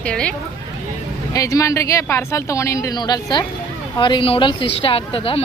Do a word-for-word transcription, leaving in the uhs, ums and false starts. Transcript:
ಹೇಳಿ ಯಜಮಾನ್ರಿಗೆ ಪಾರ್ಸಲ್ ತೊಗೊಂಡೀನಿ ರೀ ನೂಡಲ್ಸ್. ಅವ್ರಿಗೆ ನೂಡಲ್ಸ್ ಇಷ್ಟ ಆಗ್ತದ.